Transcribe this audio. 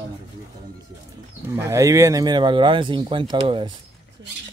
Vamos a recibir esta bendición. Ahí viene, mire, valorada en $50.